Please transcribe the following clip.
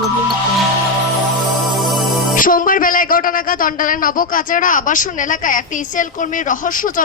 সোমবার বেলা 11টা নাগাদ অন্ডালের নবকাচড়া আবাসন এলাকায় একটি ইসিএল কর্মীর রহস্যজনক।